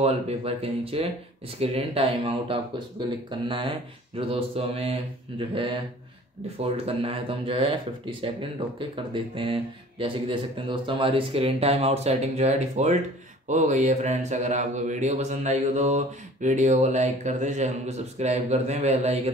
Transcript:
Wallpaper के नीचे screen time out, आपको इस पर क्लिक करना है। जो दोस्तों हमें जो है डिफ़ॉल्ट करना है तो हम जो है 50 सेकेंड ओके कर देते हैं। जैसे कि देख सकते हैं दोस्तों हमारी screen time out setting जो है डिफ़ॉल्ट हो गई है। फ्रेंड्स अगर आपको वीडियो पसंद आई हो तो वीडियो को लाइक कर दें, चैनल को सब्सक्राइब कर दें, बेल आइकन।